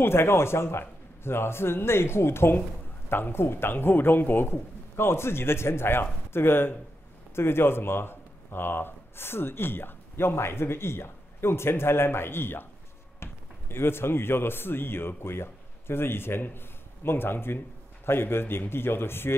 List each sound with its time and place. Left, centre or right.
0.0 s a man's voice: left